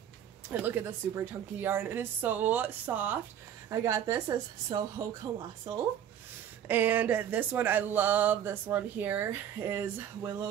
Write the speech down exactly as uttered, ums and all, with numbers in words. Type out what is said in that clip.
And look at the super chunky yarn. It is so soft. I got this as Soho Colossal. And this one, I love this one here, is Willow.